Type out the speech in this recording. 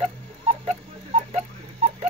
(no speech)